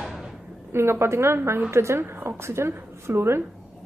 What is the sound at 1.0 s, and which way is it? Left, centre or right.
A woman's voice, right.